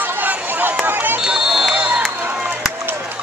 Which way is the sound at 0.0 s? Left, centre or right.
Right.